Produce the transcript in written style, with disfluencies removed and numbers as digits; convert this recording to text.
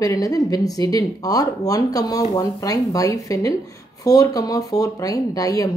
பேர் என்னது? Benzidine or 1,1 prime biphenyl 4,4 prime.